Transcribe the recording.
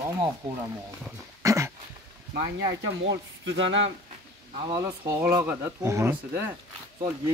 Yomon xo'ra mol. Manga aka mol sutidan ham avvalo sog'lig'ida, to'g'risida. Misol.